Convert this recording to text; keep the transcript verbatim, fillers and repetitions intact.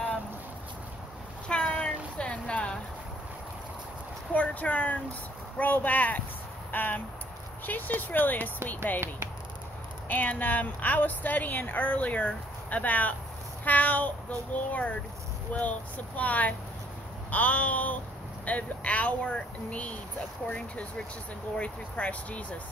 Um, turns and uh, quarter turns, rollbacks. Um, she's just really a sweet baby. And um, I was studying earlier about how the Lord will supply all of our needs according to his riches and glory through Christ Jesus.